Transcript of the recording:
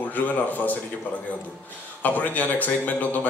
മുഴുവൻ അർഫാസ് എനിക്ക് പറഞ്ഞു തന്നു. അപ്പോഴും ഞാൻ എക്സൈറ്റ്മെന്റ് ഒന്നും.